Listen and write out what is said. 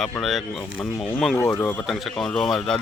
આપણે એક મનમાં ઉમંગ હોવો જોઈએ પતંગ ચકાવવાનો. જો અમારા દાદા.